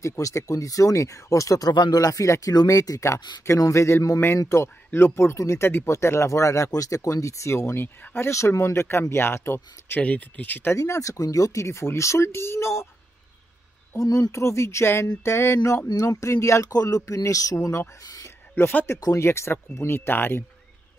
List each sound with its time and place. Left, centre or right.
0.0 s speech: left
3.1 s speech: left
4.5 s speech: left
5.9 s speech: left
7.8 s speech: left
8.3 s speech: left
10.0 s speech: left
10.8 s speech: left
11.6 s speech: left
13.9 s speech: left
14.3 s speech: left
16.7 s speech: left
18.5 s speech: left
19.1 s speech: left